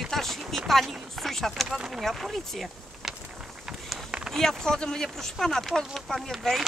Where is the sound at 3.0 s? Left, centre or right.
Centre.